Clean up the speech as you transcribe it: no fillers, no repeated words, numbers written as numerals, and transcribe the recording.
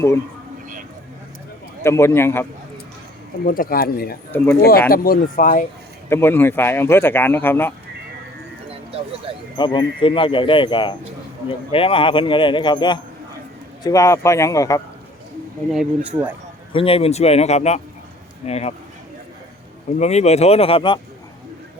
บูรณ์ตำบลหยังครับ ตำบลตะการนี่นะ ตำบลตะการ โอ้ตำบลไฟ ตำบลห้วยฝายอำเภอตะการเนาะครับเนาะครับผมขึ้นมากอยากได้ก็อยากแวะมาหาเพิ่นก็ได้นะครับเด้อชื่อว่าพ่อหยังก็ครับ พ่อใหญ่บุญช่วย คุณยายบุญช่วยเนาะครับเนาะนี่ครับเพิ่นบ่มีเบอร์โทรเนาะครับเนาะ